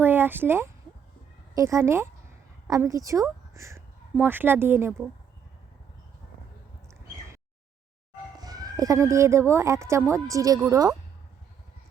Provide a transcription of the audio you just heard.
হয়ে আসলে এখানে আমি কিছু মশলা দিয়ে নেব। এখানে দিয়ে দেব 1 চামচ জিরে গুঁড়ো।